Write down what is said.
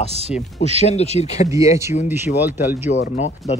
Uscendo circa 10-11 volte al giorno, da